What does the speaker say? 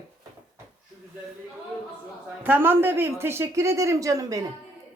Şu güzelliği görüyor musun? Sanki Tamam bebeğim, teşekkür ederim canım benim.